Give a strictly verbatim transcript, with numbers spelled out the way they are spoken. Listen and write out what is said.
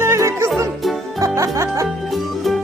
Öyle kızım.